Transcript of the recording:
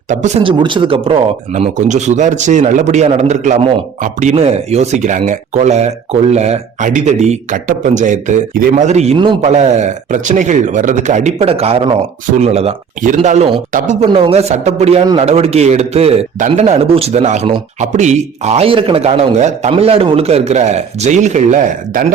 தப்பு செஞ்சு முடிச்சதுக்கு அப்புறம் நம்ம கொஞ்சம் சுதாரிச்சு நல்லபடியா நடந்திருக்கலாமோ அப்படின்னு யோசிக்கிறாங்க. கொலை, கொள்ளை, அடிதடி, கட்ட பஞ்சாயத்து, இதே மாதிரி இன்னும் பல பிரச்சனைகள் வர்றதுக்கு அடிப்படை காரணம் சூழ்நிலை தான். இருந்தாலும் தப்பு பண்ணவங்க சட்டப்படியான நடவடிக்கையை எடுத்து தண்டனை அனுபவிச்சு தானே ஆகணும். அப்படி ஆயிரக்கணக்கானவங்க தமிழ்நாடு முழுக்க இருக்கிற ஜெயில்கள்ல தண்டனை